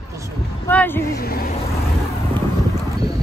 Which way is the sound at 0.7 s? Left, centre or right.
Centre.